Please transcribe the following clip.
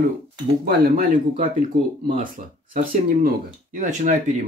Буквально маленькую капельку масла, совсем немного. И начинаю перемешивать.